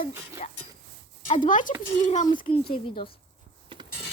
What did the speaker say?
А давайте по телеграмму скину цей видос.